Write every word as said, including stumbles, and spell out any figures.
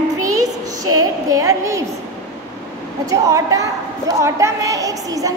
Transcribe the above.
Trees shed their leaves. बच्चों, autumn जो autumn है एक सीजन।